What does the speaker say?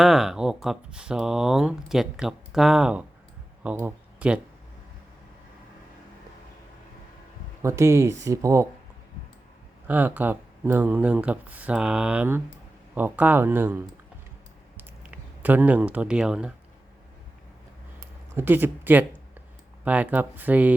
5 6 กับ 2 7 กับ 9 ออก 6 7 วันที่ 16 5 กับ 1 1 กับ 3 ออก 9 1 ชน 1 ตัวเดียวนะ วันที่ 17 8 กับ 4